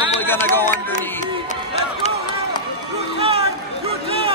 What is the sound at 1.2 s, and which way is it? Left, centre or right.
Speech, left.